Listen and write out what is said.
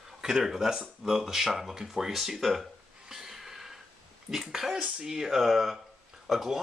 Okay, there you go. That's the shot I'm looking for. You see you can kind of see a gloss.